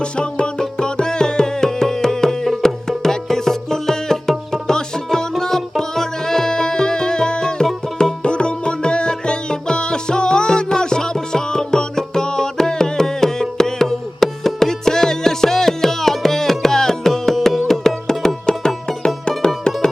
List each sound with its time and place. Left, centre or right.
0.0 s music: left